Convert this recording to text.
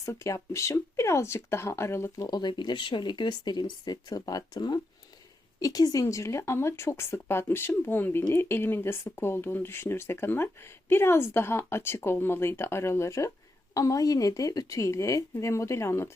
Sık yapmışım. Birazcık daha aralıklı olabilir. Şöyle göstereyim size tığ battımı. İki zincirli ama çok sık batmışım bombini. Elimin de sık olduğunu düşünürsek hanımlar. Biraz daha açık olmalıydı araları. Ama yine de ütü ile ve model anlatıcı.